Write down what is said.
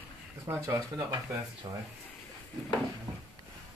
It's my choice, but not my first choice.